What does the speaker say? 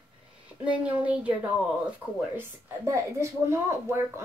And then you'll need your doll, of course. But this will not work.